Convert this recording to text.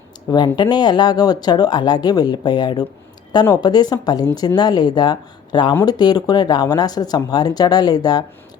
వెంటనే ఎలాగ వచ్చాడో అలాగే వెళ్ళిపోయాడు. తన ఉపదేశం ఫలించిందా లేదా? రాముడు తేరుకుని రావణాసురుని సంహరించాడా లేదా?